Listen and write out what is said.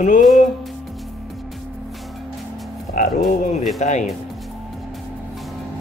Parou, vamos ver, tá indo.